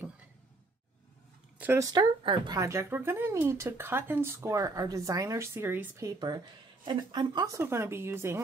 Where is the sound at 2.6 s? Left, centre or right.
Right.